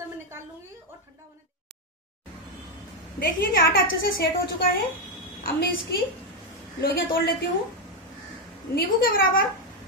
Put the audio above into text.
मैं निकाल लूंगी और ठंडा होने। देखिए कि आटा अच्छे से सेट हो चुका है। अब मैं इसकी लोइयां तोड़ लेती हूँ। नींबू के बराबर।